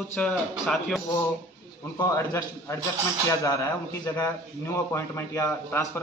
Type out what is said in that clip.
कुछ साथियों को उनको एडजस्टमेंट किया जा रहा है, उनकी जगह न्यू अपॉइंटमेंट या ट्रांसफर।